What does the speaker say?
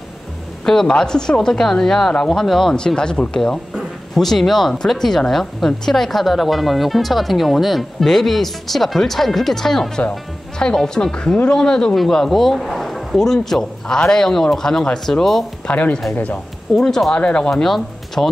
그리고 맛 추출 어떻게 하느냐라고 하면 지금 다시 볼게요. 보시면 black tea잖아요. 그럼 tea-like하다라고 하는 거는 홍차 같은 경우는 MAP이 수치가 별 차이, 그렇게 차이는 없어요. 차이가 없지만 그럼에도 불구하고 오른쪽 아래 영역으로 가면 갈수록 발현이 잘 되죠. 오른쪽 아래라고 하면.